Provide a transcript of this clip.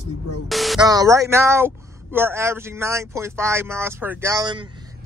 Bro. Right now, we are averaging 9.5 miles per gallon.